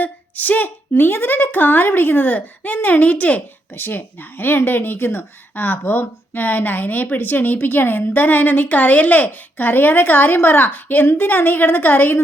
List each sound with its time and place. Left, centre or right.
0.0 s speech: left
3.8 s speech: left